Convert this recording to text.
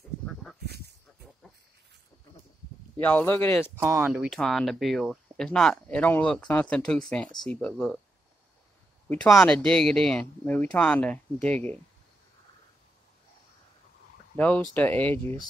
You all, look at this pond we trying to build. It's not, it don't look nothing too fancy, but look. We trying to dig it in. I mean, we trying to dig it. Those the edges.